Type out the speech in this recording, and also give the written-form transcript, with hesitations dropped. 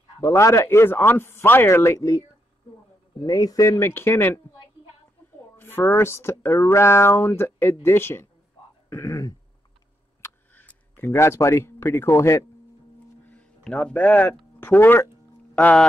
Balata is on fire lately. Nathan MacKinnon, first round edition. Congrats, buddy. Pretty cool hit. Not bad. Poor.